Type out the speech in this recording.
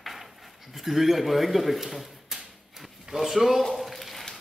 Je sais plus ce que je veux dire avec mon anecdote avec tout ça. Attention.